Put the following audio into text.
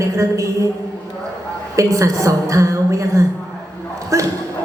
ในครั้งนี้ เป็นสัตว์สองเท้าพะยะค่ะ เฮ้ย